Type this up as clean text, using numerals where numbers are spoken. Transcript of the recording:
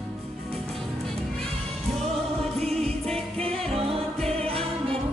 Yo di te kero te amo.